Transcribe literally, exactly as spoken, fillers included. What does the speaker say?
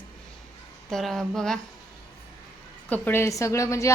तर बघा, कपडे सगळं म्हणजे.